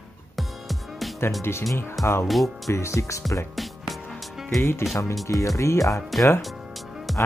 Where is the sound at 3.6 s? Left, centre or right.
Centre.